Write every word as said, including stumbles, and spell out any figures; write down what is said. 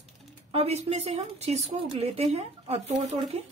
अब इसमें से हम चीज को लेते हैं और तोड़ तोड़ के।